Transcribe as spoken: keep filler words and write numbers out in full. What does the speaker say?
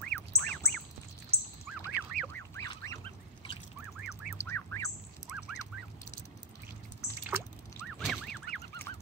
(no speech)